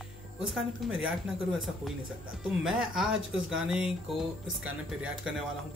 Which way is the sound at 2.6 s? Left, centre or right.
Centre.